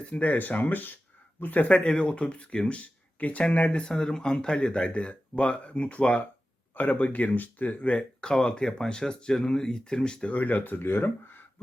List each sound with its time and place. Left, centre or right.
0.0 s speech: left
1.7 s speech: centre
6.7 s speech: left
8.2 s speech: centre
10.2 s speech: left